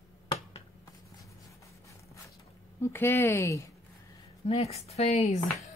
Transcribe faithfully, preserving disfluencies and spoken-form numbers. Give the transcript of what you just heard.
Okay, next phase.